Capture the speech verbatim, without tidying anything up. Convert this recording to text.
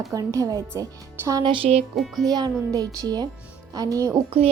झाकण ठेवायचे. छान अशी एक उकळी आणून द्यायची आहे आणि उकळी.